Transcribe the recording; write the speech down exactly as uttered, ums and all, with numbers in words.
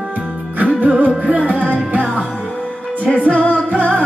그 누가 알까? 채석아.